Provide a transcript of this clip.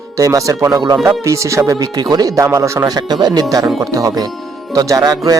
তো এই মাছের পোনাগুলো আমরা পিস হিসাবে বিক্রি করি, দাম আলোচনা সাপেক্ষে নির্ধারণ করতে হবে। তো যারা আগ্রহী।